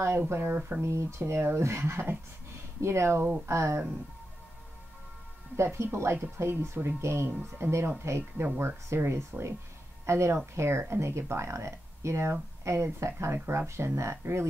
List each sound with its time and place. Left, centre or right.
0.3 s speech: right
0.8 s speech: right
2.8 s speech: right
5.6 s speech: right
7.2 s speech: right
8.0 s a woman's voice: right